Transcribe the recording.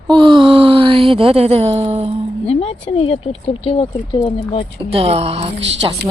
Ой, да-да-да. Нема ціни, я тут крутила, крутила, не бачу. Так, щас ми.